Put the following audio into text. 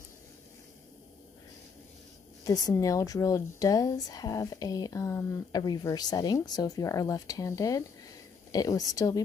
This nail drill does have a reverse setting, so if you are left-handed, it will still be